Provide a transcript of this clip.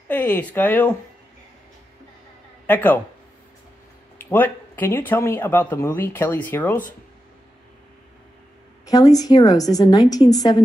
Hey, Skyo. Echo. What can you tell me about the movie Kelly's Heroes? Kelly's Heroes is a 1970.